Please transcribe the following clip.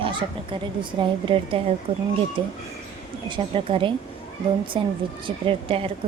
अशा प्रकारे दुसराही ब्रेड तयार करून घेते. अशा प्रकारे दोन सँडविचचे ब्रेड तयार करून.